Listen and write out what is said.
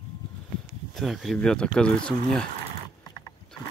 Так, ребята, оказывается, у меня тут